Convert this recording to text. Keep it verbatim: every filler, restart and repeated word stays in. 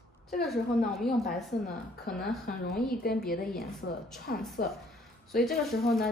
这个时候呢，我们用白色呢，可能很容易跟别的颜色串色，所以这个时候呢。